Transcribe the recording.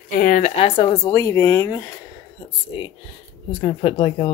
And as I was leaving, let's see, I was going to put like a